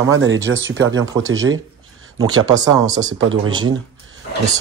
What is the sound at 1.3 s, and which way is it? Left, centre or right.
Speech, right.